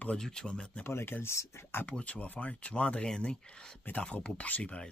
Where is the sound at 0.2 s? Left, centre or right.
Centre.